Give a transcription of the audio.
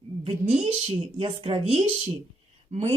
видніші, яскравіші, ми.